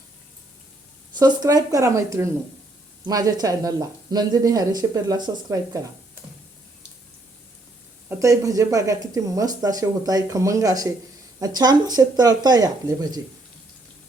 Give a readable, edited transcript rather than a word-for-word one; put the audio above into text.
Subscribe करा मैत्रिणींनो माझ्या चॅनलला, नंदिनी ह्या रेसिपीला सबस्क्राईब करा. आता हे भजे बघा किती मस्त असे होत आहे, खमंग असे छान असे तळताय आपले भजे.